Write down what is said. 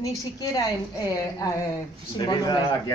Ni siquiera sin volumen.